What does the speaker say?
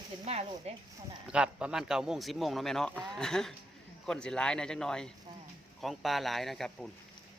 ขึ้นมาโหลดเด้หัวหน้า ครับประมาณ9 โมง 10 โมงเนาะแม่เนาะ จ้า คนสิหลายนะจักหน่อย ค่ะ ของปลาหลายนะครับปุ่น